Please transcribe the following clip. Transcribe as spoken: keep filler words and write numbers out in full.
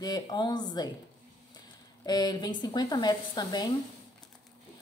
De onze. É, ele vem cinquenta metros também.